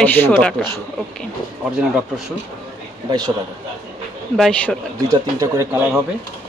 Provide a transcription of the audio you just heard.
2200 টাকা। ওকে, original doctor shoe 2200 টাকা। 2200 টাকা। দুইটা তিনটা করে কালার হবে।